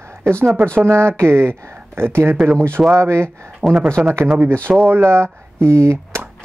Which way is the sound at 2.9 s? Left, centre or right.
Right.